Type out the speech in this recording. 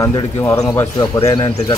नांदेड किंवा औरंगाबादशिवाय पर्याय नाही. त्याच्या.